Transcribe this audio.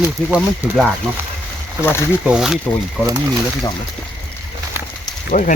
รู้สึกว่ามันถึกลากเนาะ แต่ว่าสิมีโตบ่มีโตอีกกรณีหนึ่งเด้อพี่น้องเด้อ โอ้ย